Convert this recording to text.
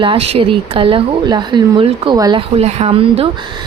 லா ஷரீக லஹு லஹுல் முல்கு வலஹுல் ஹம்து.